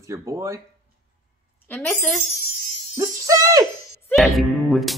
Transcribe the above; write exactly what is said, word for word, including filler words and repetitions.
Your boy, And Missus Mister C! C!